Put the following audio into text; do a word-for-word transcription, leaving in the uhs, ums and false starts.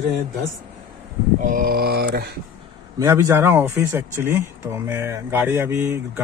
रहे हैं दस और मैं अभी जा रहा हूँ ऑफिस एक्चुअली। तो मैं गाड़ी अभी।